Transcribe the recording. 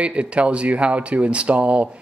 It tells you how to install